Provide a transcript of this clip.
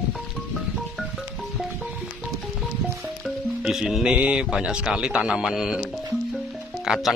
Di sini banyak sekali tanaman kacang.